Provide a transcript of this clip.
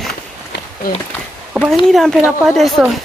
Yeah. But I need a pen up there, so.